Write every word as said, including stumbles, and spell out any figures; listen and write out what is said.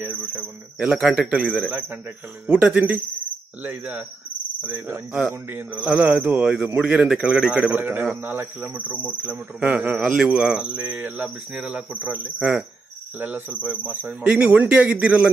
ಹೇಳ್ಬಿಟ್ಟೆ ಬಂದೆ. ಎಲ್ಲ ಕಾಂಟ್ಯಾಕ್ಟ್ ಅಲ್ಲಿ ಇದ್ದಾರೆ. ಎಲ್ಲ ಕಾಂಟ್ಯಾಕ್ಟ್ ಅಲ್ಲಿ. ಊಟ ತಿಂಡಿ ಅಲ್ಲೇ ಇದೆ. ಅದೇ ಇದು ಅಂಜುಗುಂಡಿ ಅಂದ್ರಲ್ಲ, ಅಲ್ಲ, ಇದು ಇದು ಮೂಡಿಗೆರೆಯಿಂದ ಕೆಳಗಡೆ ಈ ಕಡೆ ಬರ್ತಾ ಒಂದ್ ನಾಲ್ಕು ಕಿಲೋಮೀಟರ್ ಮೂರ್ ಕಿಲೋಮೀಟರ್ ಅಲ್ಲಿ ಅಲ್ಲಿ ಎಲ್ಲ ಬಿಸಿನೀರೆಲ್ಲ ಕೊಟ್ರು ಅಲ್ಲಿ. ಅಲ್ಲೆಲ್ಲ ಸ್ವಲ್ಪ ಮಸಾಜ್. ಈಗ ನೀವು ಒಂಟಿಯಾಗಿದ್ದೀರಲ್ಲ.